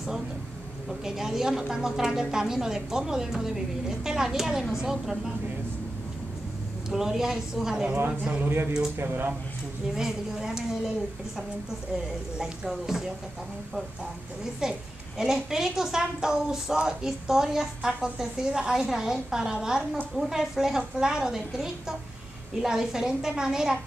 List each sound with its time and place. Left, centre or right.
1.0 s a woman's voice: centre
6.9 s a woman's voice: centre
8.4 s speech: right
9.9 s a woman's voice: centre
12.6 s a woman's voice: centre
14.4 s a woman's voice: centre